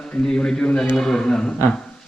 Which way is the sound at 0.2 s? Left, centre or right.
Centre.